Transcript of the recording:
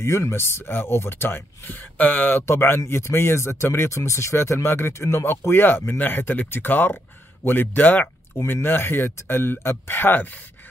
يلمس over time. طبعا يتميز التمريض في المستشفيات ال magnet انهم أقوياء من ناحية الابتكار والإبداع ومن ناحية الأبحاث.